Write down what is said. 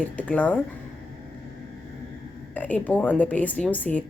சேர்த்துக்கலாம். இப்போது அந்த பேஸ்ட்டையும் சேர்த்து.